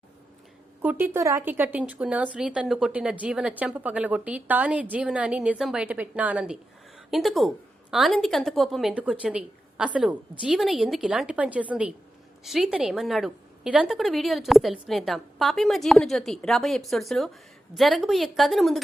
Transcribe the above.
కుట్టితో రాఖీ కట్టించుకున్న శ్రీతన్ను కొట్టిన జీవన చెంప పగలగొట్టి తానే జీవనాన్ని నిజం బయటపెట్టిన ఆనంది. ఇంతకు ఆనందికి అంత కోపం ఎందుకు వచ్చింది? అసలు జీవన ఎందుకు ఇలాంటి పని చేసింది? శ్రీతన్ ఏమన్నాడు? ఇదంతా కూడా వీడియోలో చూసి తెలుసుకునేద్దాం. పాపే మా జీవన జ్యోతి రాబోయే ఎపిసోడ్స్ లో జరగబోయే కథను ముందుగా.